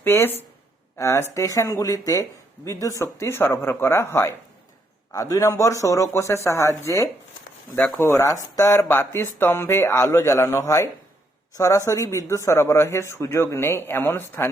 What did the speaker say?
Space স্টেশনগুলিতে বিদ্যুৎ শক্তি সরবরাহ করা হয়। আর 2 নম্বর, সৌরকোষের সাহায্যে দেখো রাস্তার বাতি স্তম্ভে আলো জ্বালানো হয়। সরাসরি বিদ্যুৎ সরবরাহের সুযোগ নেই এমন স্থানে।